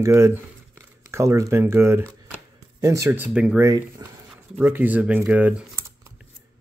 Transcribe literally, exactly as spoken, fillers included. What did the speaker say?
Good. Color's been good. Inserts have been great. Rookies have been good.